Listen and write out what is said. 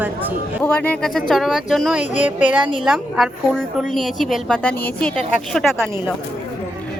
ভগবানের কাছে চড়াবার জন্য এই যে পেড়া নিলাম, আর ফুল টুল নিয়েছি, বেলপাতা নিয়েছি, এটা 100 টাকা নিল।